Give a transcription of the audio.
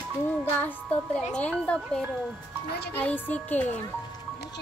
Un gasto tremendo, pero ahí sí que.